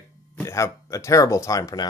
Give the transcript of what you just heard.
have a terrible time pronouncing.